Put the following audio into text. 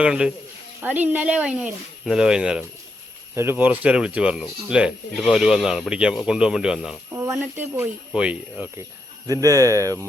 കണ്ട്? അത് ഇന്നലെ വൈകുന്നേരം. ഇന്നലെ വൈകുന്നേരം. എന്നിട്ട് ഫോറസ്റ്റുകാരെ വിളിച്ച് പറഞ്ഞു അല്ലേ? എന്നിട്ട് അവർ വന്നാണ് പിടിക്കാൻ കൊണ്ടുപോകാൻ വേണ്ടി വന്നാണ്. വന്നിട്ട് പോയി. പോയി. ഓക്കെ. ഇതിന്റെ